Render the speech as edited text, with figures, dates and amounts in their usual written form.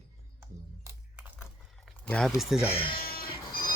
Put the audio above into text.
Gap ఇస్తే చాలు.